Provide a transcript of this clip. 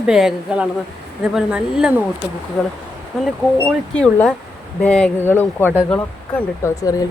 ബാഗുകളാണ്. അതേപോലെ നല്ല നോട്ട് ബുക്കുകൾ, നല്ല ക്വാളിറ്റിയുള്ള ബാഗുകളും കുടകളൊക്കെ ഉണ്ട് കേട്ടോ. ചെറിയ.